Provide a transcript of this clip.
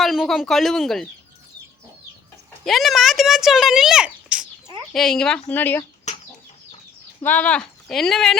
முகம் கழுவுங்கள். என்ன மாற்றி மாற்றி சொல்கிறேன்? இல்லை, ஏ இங்கே வா, முன்னாடி வா, வா வா. என்ன வேணும்?